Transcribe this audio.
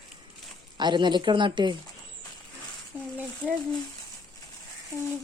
അരനെല്ലിക്ക നട്ട്.